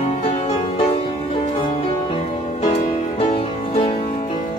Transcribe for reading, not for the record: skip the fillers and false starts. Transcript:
(no speech)